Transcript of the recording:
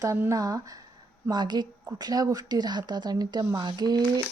मागे कुठल्या गोष्टी राहतात आणि त्या मागे.